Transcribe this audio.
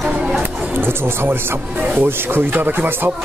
ごちそうさまでした。美味しくいただきました。